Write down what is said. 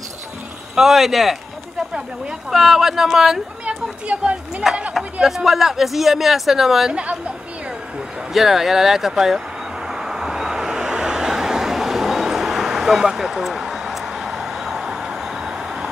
Oi there. What is the problem? Where you come? Forward no man. When me I come to you gun, me not have nothing with you. That's what that you see me I say no man. Me not have nothing for you. General, you light up on you. Come back here to me.